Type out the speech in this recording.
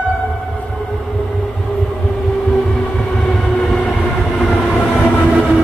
(no speech)